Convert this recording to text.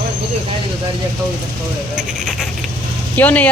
બધું ખાઈ લીધું, તારે જે ખાવું હોય તે ખવડાવે. કયો ને.